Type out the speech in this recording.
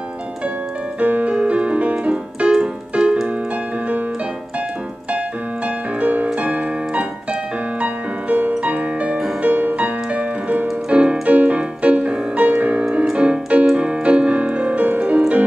(no speech)